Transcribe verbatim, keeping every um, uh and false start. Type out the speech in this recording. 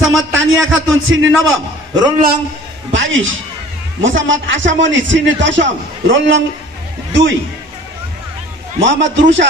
মোসাম্মদ তানিয়া খাতুন শ্রেণী নবম, রোল নং বাইশ। মোসাম্মদ আশামণি শ্রেণী দশম, রোল নং দুই। মোহাম্মদ রুশা।